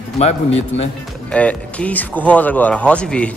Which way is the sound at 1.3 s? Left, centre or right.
Centre.